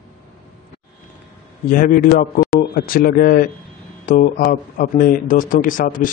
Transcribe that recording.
यह वीडियो आपको अच्छी लगे तो आप अपने दोस्तों के साथ भी।